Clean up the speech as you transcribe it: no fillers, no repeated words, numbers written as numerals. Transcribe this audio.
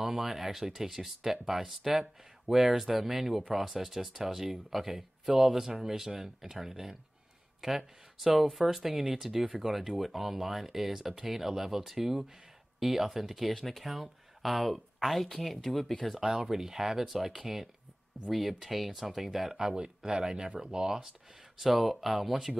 Online actually takes you step by step, whereas the manual process just tells you, okay, fill all this information in and turn it in. Okay, so first thing you need to do if you're going to do it online is obtain a level 2 eAuthentication account. I can't do it because I already have it, so I can't re-obtain something that I never lost. So once you go